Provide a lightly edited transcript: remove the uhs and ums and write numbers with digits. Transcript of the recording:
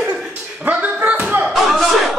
Va de próxima.